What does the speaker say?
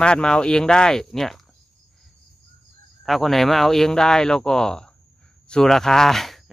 ารถมาเอาเองได้เนี่ย ถ้าคนไหนมาเอาเองได้แล้วก็ สู้ราคา